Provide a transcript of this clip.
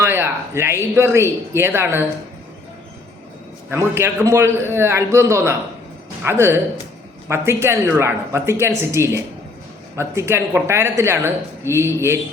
Library ഏതാണ്? നമുക്ക് കേൾക്കുമ്പോൾ അത്ഭുതം തോന്നാം. അത് വത്തിക്കാനിലുള്ളതാണ്. വത്തിക്കാൻ സിറ്റിയിലെ വത്തിക്കാൻ കൊട്ടാരത്തിലാണ് ഈ.